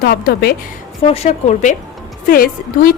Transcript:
ধবধবে ফর্সা করবে। ফেস 2।